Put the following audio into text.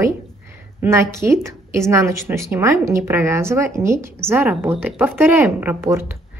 Накид, изнаночную снимаем, не провязывая нить за работой. Повторяем раппорт.